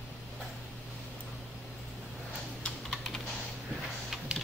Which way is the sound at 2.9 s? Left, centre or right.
Centre.